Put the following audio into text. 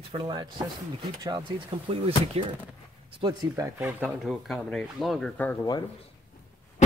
For the latch system to keep child seats completely secure. Split seat back folds down to accommodate longer cargo items.